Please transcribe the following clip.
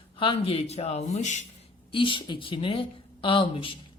Hangi eki almış? İş ekini almış.